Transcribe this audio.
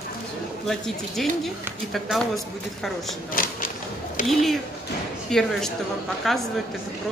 Платите деньги, и тогда у вас будет хороший дом. Или первое, что вам показывают, это